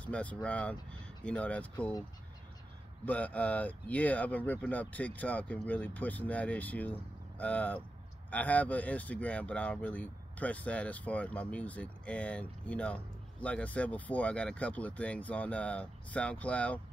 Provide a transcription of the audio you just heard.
Mess around, you know, that's cool. But yeah, I've been ripping up TikTok and really pushing that issue. I have an Instagram, but I don't really press that as far as my music. And, you know, like I said before, I got a couple of things on SoundCloud.